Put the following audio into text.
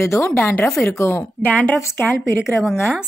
Dandruff இருக்கும். Dandruff scalp இருக்கிறவங்க.